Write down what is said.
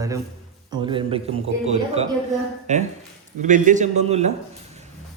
എന്തായാലും ഓല് വരുമ്പോഴേക്കും നമുക്കൊക്കെ ഒരുക്കാം. ഇത് വലിയ ചെമ്പൊന്നുമില്ല.